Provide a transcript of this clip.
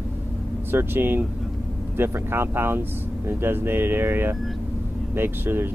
Searching different compounds in a designated area, make sure there's